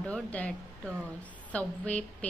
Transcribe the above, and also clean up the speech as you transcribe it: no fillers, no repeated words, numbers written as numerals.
Ordered that Subway.